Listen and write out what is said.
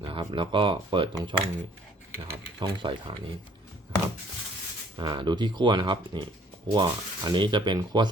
นะครับ แล้วก็เปิดตรงช่องนี้นะครับ ช่องใส่ฐานนี้นะครับ ดูที่ขั้วนะครับนี่ขั้วอันนี้จะเป็นขั้ว